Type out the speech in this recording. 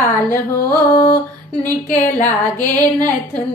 हो, निके लागे नथुन।